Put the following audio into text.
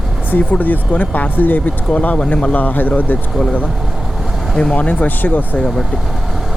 Sea food తీసుకొని parcel చేయించుకోవాలా, అవన్నీ మళ్ళీ హైదరాబాద్ తెచ్చుకోవాలి కదా. ఇవి మార్నింగ్ ఫ్రెష్గా వస్తాయి కాబట్టి.